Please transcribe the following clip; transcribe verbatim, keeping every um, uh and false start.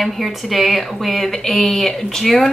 I'm here today with a June.